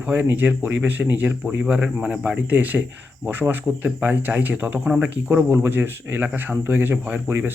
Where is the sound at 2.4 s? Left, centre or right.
Right.